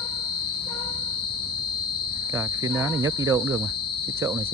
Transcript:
Cả cái phiến đá này nhấc đi đâu cũng được mà. Cái chậu này.